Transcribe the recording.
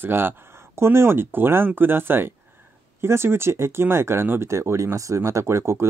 が、このようにご覧ください。東口駅前から伸びております。またこれ国道。